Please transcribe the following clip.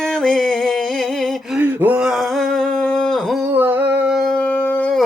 네.